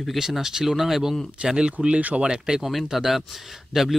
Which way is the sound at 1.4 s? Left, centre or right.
Right.